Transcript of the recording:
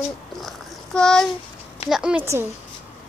كل لقمتين.